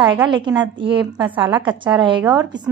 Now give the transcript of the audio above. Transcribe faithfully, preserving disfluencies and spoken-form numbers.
आएगा, लेकिन ये मसाला कच्चा रहेगा और इसमें।